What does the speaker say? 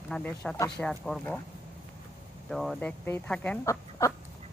আপনাদের সাথে শেয়ার করব, তো দেখতেই থাকেন।